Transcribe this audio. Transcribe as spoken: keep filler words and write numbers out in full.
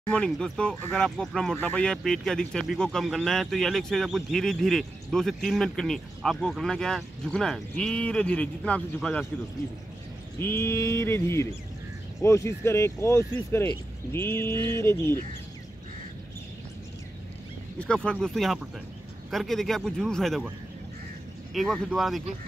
Morning दोस्तों, अगर आपको अपना मोटापा या पेट की अधिक चर्बी को कम करना है तो ये एक्सरसाइज आपको धीरे धीरे दो से तीन मिनट करनी है। आपको करना क्या है, झुकना है धीरे धीरे, जितना आपसे झुका जा सके दोस्तों, धीरे धीरे कोशिश करें, कोशिश करें, धीरे धीरे। इसका फर्क दोस्तों यहाँ पड़ता है, करके देखिए आपको जरूर फायदा होगा। एक बार फिर दोबारा देखिए।